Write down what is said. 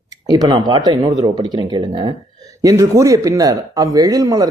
இப்ப நான் பாட்டை இன்னொரு தடவை படிக்கிறேன் கேளுங்க. என்று கூறிய பின்னர் அவ்வெழில் மலர்.